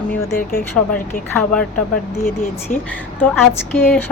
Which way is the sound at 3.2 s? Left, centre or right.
Centre.